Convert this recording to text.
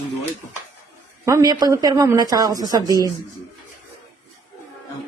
Mamaya, pag napirma mo na, tsaka ako sasabihin.